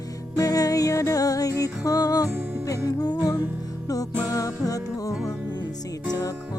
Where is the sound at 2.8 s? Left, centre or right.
Left.